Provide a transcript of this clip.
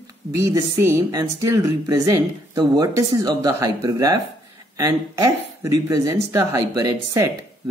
be the same and still represent the vertices of the hypergraph, and F represents the hyperedge set.